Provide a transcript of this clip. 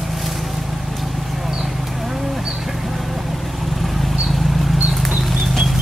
(no speech)